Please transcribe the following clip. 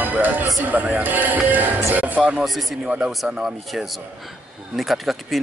Mambo ya Simba na Yanga. Kwa mfano sisi ni wadau sana wa michezo. Ni katika kipindi.